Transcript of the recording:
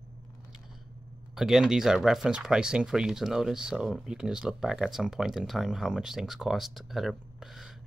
Again, these are reference pricing for you to notice, so you can just look back at some point in time how much things cost at a